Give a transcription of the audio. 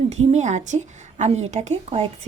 ধিমে আছে আমি এটাকে কয়েক